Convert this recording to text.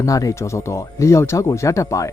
နာတဲ့ကျော်စောတော့လီယောက်ျားကိုရတတ်ပါတယ်။